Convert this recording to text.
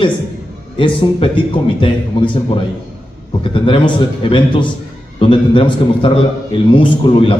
Es un petit comité, como dicen por ahí, porque tendremos eventos donde tendremos que mostrar el músculo y la